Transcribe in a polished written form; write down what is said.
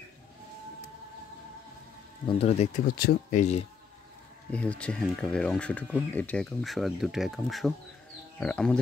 বন্ধুরা দেখতে পাচ্ছ, এই যে এই হচ্ছে হ্যান্ডকাপের অংশটুকু, এটা এক অংশ আর দুটো এক অংশ। আর আমাদের।